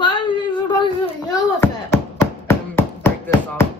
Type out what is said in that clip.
Why are you supposed to deal with it? Break this off.